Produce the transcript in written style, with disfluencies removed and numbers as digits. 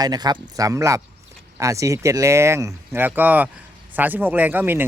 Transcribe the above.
นะครับสำหรับ47 แรง แล้วก็ 36 แรงก็มี